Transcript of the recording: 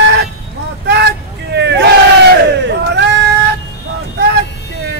माता की जय। भारत माता की।